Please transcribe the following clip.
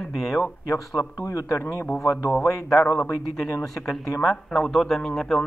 Kalbėjau, jog slaptųjų tarnybų vadovai daro labai didelį nusikaltimą, naudodami nepilnamečius.